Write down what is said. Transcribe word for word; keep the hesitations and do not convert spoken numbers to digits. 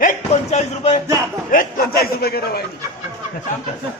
एकोणचाळीस रुपये, एकोणचाळीस रुपये करे भाई.